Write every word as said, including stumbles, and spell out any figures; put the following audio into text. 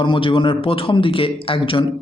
কর্মজীবনের প্রথম দিকে একজন।